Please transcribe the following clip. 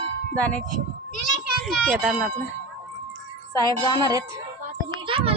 जाण्याची केदारनाथला. साहेब जाणार आहेत.